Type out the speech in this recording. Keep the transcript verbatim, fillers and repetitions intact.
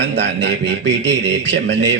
မ်းသာနေပြီပီတိတွေဖြစ်မနေ။